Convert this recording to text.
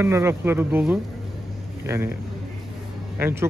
Rafları dolu. Yani en çok